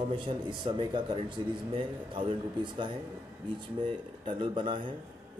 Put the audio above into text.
Formation इस समय का करंट सीरीज में 1000 रुपीज़ का है। बीच में टनल बना है।